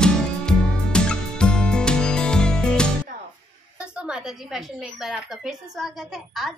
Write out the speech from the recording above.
दोस्तों, माता जी फैशन में एक बार आपका फिर से स्वागत है। आज